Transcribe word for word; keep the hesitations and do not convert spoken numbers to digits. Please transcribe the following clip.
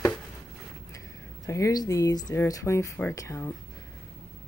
So here's these. They're twenty-four count.